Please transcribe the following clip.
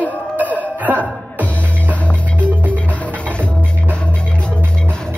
Ha.